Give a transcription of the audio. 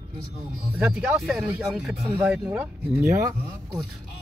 Das hat sich auch sehr ähnlich angehört von Weitem, oder? Ja. Gut.